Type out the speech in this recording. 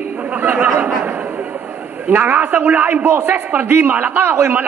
Inangasan ko laing boses para di mahalata ako'y.